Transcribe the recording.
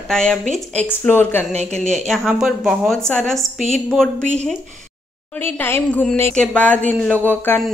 पटाया beach explore करने के लिए। यहाँ पर बहुत सारा स्पीड बोट भी है। थोड़ी टाइम घूमने के बाद इन लोगों का।